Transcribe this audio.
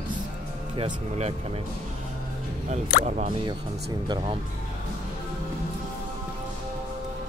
أكياس الملاكمة 1450 درهم.